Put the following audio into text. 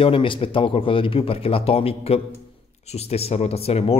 Mi aspettavo qualcosa di più perché l'Atomic su stessa rotazione